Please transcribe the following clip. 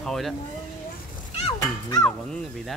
Thôi đó. Nhưng mà vẫn vì đá.